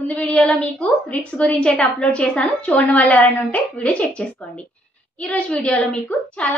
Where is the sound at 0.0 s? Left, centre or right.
Left.